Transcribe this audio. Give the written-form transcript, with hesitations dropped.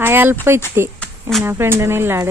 ಆಯ್ ಅಲ್ಪ ಇತ್ತಿ ಎನ್ನ ಫ್ರೆಂಡ್ನ ಇಲ್ಲಾಡು.